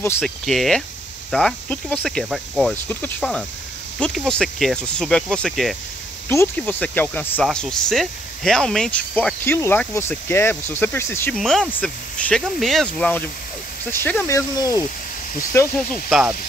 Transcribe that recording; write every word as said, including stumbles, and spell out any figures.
Você quer, tá? Tudo que você quer, vai, ó, escuta o que eu tô te falando. Tudo que você quer, se você souber o que você quer, tudo que você quer alcançar, se você realmente for aquilo lá que você quer, se você persistir, mano, você chega mesmo lá onde... Você chega mesmo no, nos seus resultados.